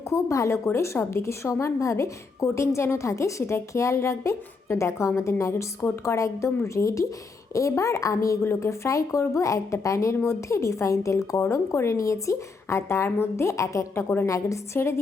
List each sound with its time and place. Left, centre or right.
0.1 s a woman's voice: left
8.4 s a woman's voice: left